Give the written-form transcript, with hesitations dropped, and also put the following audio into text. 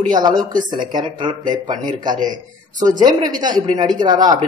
முடியாத அளவுக்கு சில கேரக்டர் பிளே பண்ணியிருக்காரு. ஸோ ஜெயம் ரவி தான் இப்படி நடிக்கிறாரா அப்படின்னு.